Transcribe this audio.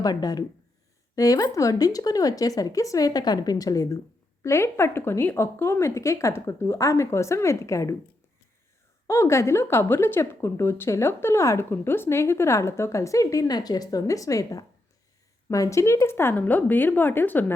పడ్డారు. రేవంత్ వడ్డించుకుని వచ్చేసరికి శ్వేత కనిపించలేదు. ప్లేట్ పట్టుకుని ఒక్కో మెతికే కతుకుతూ ఆమె కోసం వెతికాడు. ఓ గదిలో కబుర్లు చెప్పుకుంటూ చెలోక్తులు ఆడుకుంటూ స్నేహితురాళ్లతో కలిసి డిన్నర్ చేస్తోంది శ్వేత. మంచినీటి స్థానంలో బీర్ బాటిల్స్ ఉన్నాయి.